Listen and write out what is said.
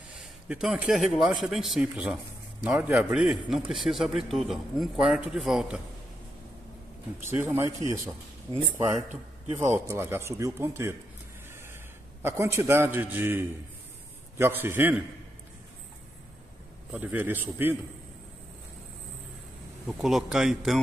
Então aqui a regulagem é bem simples, ó. Na hora de abrir, não precisa abrir tudo, ó. Um quarto de volta. Não precisa mais que isso, ó. Um quarto de volta, lá já subiu o ponteiro. A quantidade de oxigênio, pode ver ali subindo. Vou colocar então.